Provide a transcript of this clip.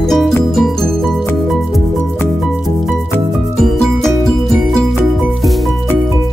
(no speech)